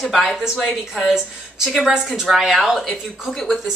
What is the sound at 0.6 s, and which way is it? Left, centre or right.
Speech, centre.